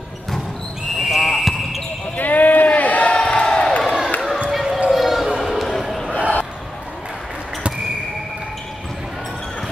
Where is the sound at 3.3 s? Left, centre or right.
Left.